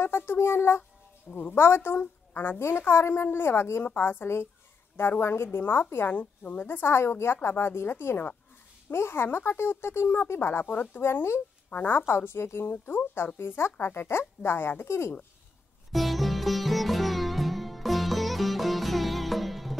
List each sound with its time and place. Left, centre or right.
0.0 s speech: left
1.3 s speech: left
3.8 s speech: left
6.0 s a woman's voice: left
10.6 s speech: left
11.7 s speech: left
12.1 s speech: left
15.9 s sitar: centre